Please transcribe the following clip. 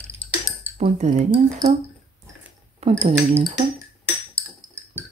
Punto de lienzo, punto de lienzo.